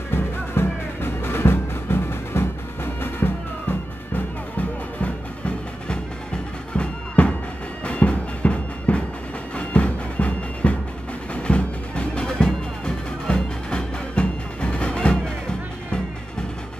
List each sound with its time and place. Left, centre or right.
0.1 s music: left
6.7 s music: centre